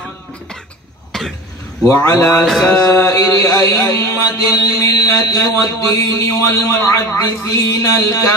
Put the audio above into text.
وعلى سائر أئمة الملة والدين والمحدثين.